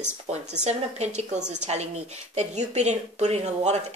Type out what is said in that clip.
This point. The Seven of Pentacles is telling me that you've put in a lot of